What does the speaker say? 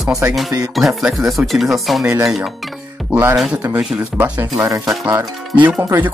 Conseguem ver o reflexo dessa utilização nele aí, ó. O laranja também eu utilizo bastante, o laranja claro. E eu comprei de